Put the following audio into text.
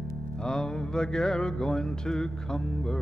Of a girl going to Cumber.